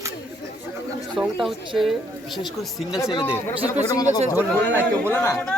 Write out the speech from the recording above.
সংটা হচ্ছে বিশেষ করে সিঙ্গেল ছেলেদের। বিশেষ করে সিঙ্গেল ছেলেদের। যখন বলে না, কেউ বলে না।